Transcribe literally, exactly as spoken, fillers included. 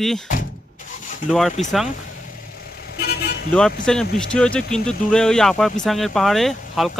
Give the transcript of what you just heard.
Lower পিসাং, lower পিসাংয়ে বৃষ্টি হয়েছে, কিন্তু দূরে ওই আপার পিসাংয়ের পাহাড়ে হালকা।